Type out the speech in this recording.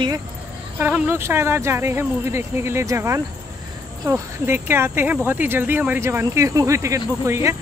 और हम लोग शायद आज जा रहे हैं मूवी देखने के लिए जवान, तो देख के आते हैं। बहुत ही जल्दी हमारी जवान की movie ticket book हुई है।